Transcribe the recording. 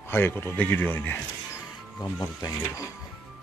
早いことできるようにね、頑張りたいんやけど。